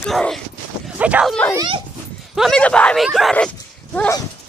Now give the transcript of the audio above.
Credit. I told my mommy to buy me credit.